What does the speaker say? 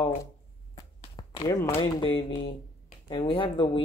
You're mine, baby. And we have the